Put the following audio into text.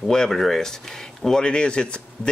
Web address. What it is, it's